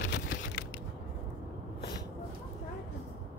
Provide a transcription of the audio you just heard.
(no speech)